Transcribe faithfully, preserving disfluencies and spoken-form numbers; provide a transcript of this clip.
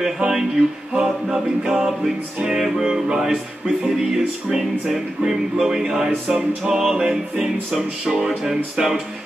Behind you, hobnobbing goblins terrorize, with hideous grins and grim glowing eyes, some tall and thin, some short and stout.